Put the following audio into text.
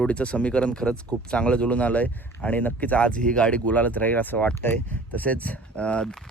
जोडीचं समीकरण खरंच खूप चांगलं जुळून आलं आहे आणि नक्कीच आज ही गाडी गुलालच राहील असं वाटतंय. तसेच.